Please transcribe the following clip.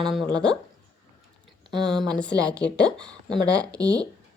ആണെന്നുള്ളത് മനസ്സിലാക്കിയിട്ട് നമ്മുടെ ഈ